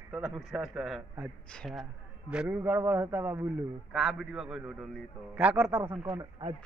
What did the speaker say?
तोरा बुझाता। अच्छा, जरूर गड़बड़ होता बाबू लोग। का वीडियो कोई लोडली तो। का करता रसन कौन?